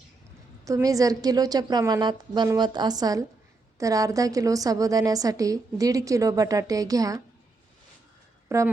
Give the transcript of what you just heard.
तुम्ही जर किलोच्या प्रमाणात बनवत असाल तर अर्धा किलो साबुदाण्यासाठी 1.5 किलो बटाटे घ्या. प्रमाण.